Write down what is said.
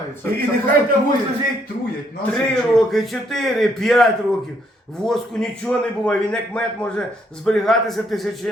І нехай там воск лежить труять наші бджіл. 3 роки, 4, 5 років. Воску нічого не буває, він як мед може зберігатися тисячі.